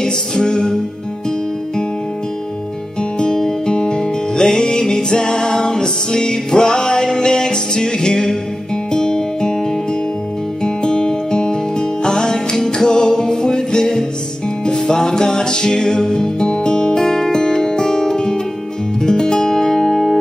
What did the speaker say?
Through. Lay me down to sleep right next to you. I can cope with this if I got you.